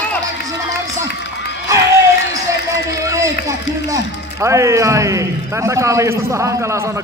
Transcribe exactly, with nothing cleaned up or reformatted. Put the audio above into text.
Siinä maalissa. Ei se meni, eikä kyllä. Ai ai, tän takaviistosta hankala on.